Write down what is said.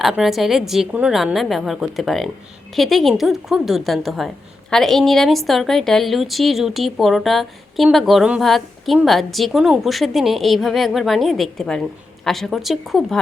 আপনারা চাইলে যে কোনো রান্নায় ব্যবহার করতে পারেন, খেতে কিন্তু খুব দুর্দান্ত হয়। আর এই নিরামিষ তরকারিটা লুচি, রুটি, পরোটা কিংবা গরম ভাত কিংবা যে কোনো উপোসের দিনে এইভাবে একবার বানিয়ে দেখতে পারেন। আশা করছি খুব ভালো।